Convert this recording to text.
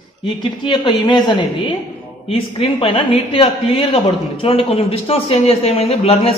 ఈ కిటికీ యొక్క ఇమేజ్ అనేది ఈ స్క్రీన్ పైన నీట్గా క్లియర్గా పడుతుంది. చూడండి, కొంచెం డిస్టెన్స్ చేంజ్ చేస్తే ఏమైంది, బ్లర్నెస్.